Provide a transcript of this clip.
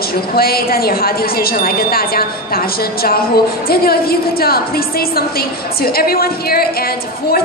指挥丹尼尔·哈丁先生来跟大家打声招呼。Daniel, if you could please say something to everyone here and for.